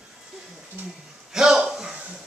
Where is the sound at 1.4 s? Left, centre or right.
Centre.